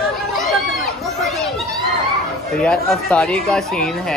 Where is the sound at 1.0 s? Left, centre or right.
Centre.